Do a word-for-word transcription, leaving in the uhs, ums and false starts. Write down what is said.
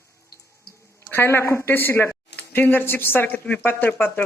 खायला खूप टेस्टी लागते. फिंगर चिप्स सारखे तुम्ही पातळ पातळ.